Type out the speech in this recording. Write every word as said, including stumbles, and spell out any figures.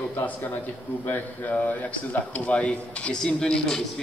Otázka na těch klubech, jak se zachovají, jestli jim to někdo vysvětlí.